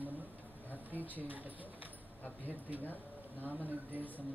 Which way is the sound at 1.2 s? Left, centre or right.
Right.